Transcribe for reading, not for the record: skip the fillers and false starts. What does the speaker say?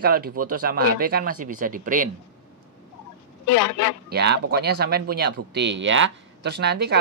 Kalau difoto sama HP kan masih bisa di print. Iya. Ya, pokoknya sampean punya bukti ya. Terus nanti.